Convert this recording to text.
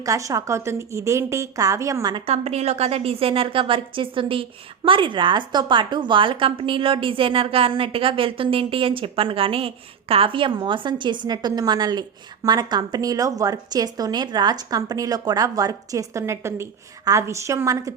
Shock అవుతుంది. ఇదేంటి, కావ్య మన కంపెనీలో కదా డిజైనర్గా వర్క్ చేస్తుంది, మరి రాజ్తో పాటు వాళ్ళ కంపెనీలో డిజైనర్గా అన్నట్టుగా వెళ్తుంది ఏంటి అని చెప్పాను. కానీ కావ్య మోసం చేసినట్టుంది మనల్ని. మన కంపెనీలో వర్క్ చేస్తూనే రాజ్ కంపెనీలో కూడా వర్క్ చేస్తున్నట్టుంది. ఆ విషయం మనకు.